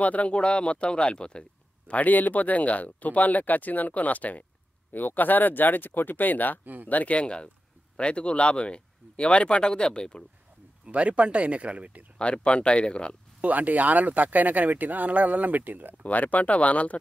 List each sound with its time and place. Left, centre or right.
0.0 s speech: left
1.9 s speech: left
4.9 s speech: left
6.6 s speech: right
6.9 s speech: left
10.9 s speech: right
12.2 s speech: left
13.4 s speech: right
16.0 s speech: left